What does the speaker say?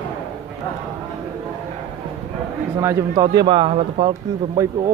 ទស្សនាជាបន្តទៀតបាទលទ្ធផលគឺ8។